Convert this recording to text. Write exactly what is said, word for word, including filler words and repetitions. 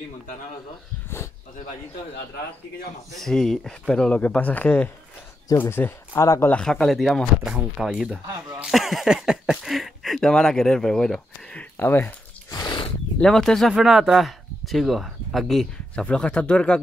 Y montarnos los dos. Hacer vallitos, atrás sí que lleva más peso. Sí, pero lo que pasa es que, yo qué sé, ahora con la jaca le tiramos atrás a un caballito. Ah, pero vamos. Ya van a querer, pero bueno. A ver. Le hemos tensado frenado atrás, chicos. Aquí se afloja esta tuerca.